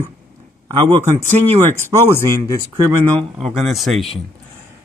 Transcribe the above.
I will continue exposing this criminal organization.